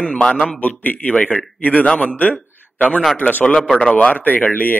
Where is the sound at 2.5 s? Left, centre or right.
Left.